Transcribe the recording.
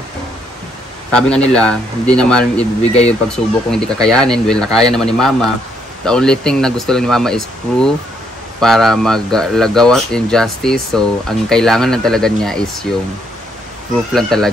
Sabi nga nila, hindi naman ibibigay yung pagsubok kung hindi kakayanin. Well, nakaya naman ni Mama. The only thing na gusto lang ni Mama is proof para maglagawa yung justice. So, ang kailangan lang talaga niya is yung proof lang talaga.